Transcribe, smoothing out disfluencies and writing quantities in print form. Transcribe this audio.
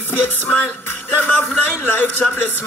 Fake smile. Them have nine life, jobless.